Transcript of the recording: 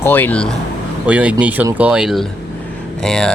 Coil o yung ignition coil. Ayan.